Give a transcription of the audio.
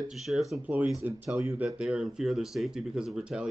To sheriff's employees and tell you that they are in fear of their safety because of retaliation.